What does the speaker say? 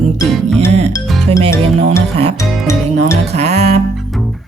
เก่งเนี่ยช่วยแม่เลี้ยงน้องนะครับแม่เลี้ยงน้องนะครับ